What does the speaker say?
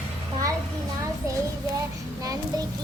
காலத்தினால் செய்த நன்றிக்கு.